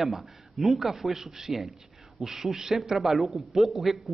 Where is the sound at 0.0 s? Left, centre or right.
Centre.